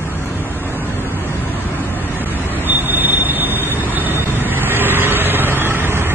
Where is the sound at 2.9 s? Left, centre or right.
Right.